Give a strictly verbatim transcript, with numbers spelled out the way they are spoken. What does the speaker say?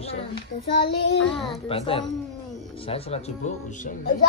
Usolli. Banter. Saya sholat subuh, usolli.